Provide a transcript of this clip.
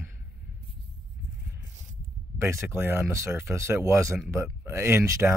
Basically on the surface. It wasn't, but an inch down.